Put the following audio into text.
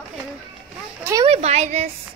Can we buy this?